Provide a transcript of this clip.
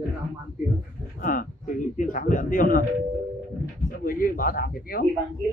À, từ tiền sáng để ăn tiêu nữa. Sao bữa như 3 tháng hết nhiêu?